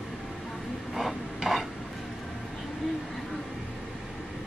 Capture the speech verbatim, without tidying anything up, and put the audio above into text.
(no speech)